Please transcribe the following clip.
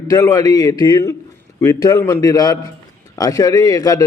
विठ्ठलवाडी येथील विठ्ठल मंदिरात आषाढी एकादशी.